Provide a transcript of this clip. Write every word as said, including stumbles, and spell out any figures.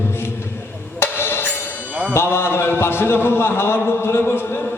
বাবা আদমের পাশে যখন মা হাওয়ার রূপ ধরে বসলেন।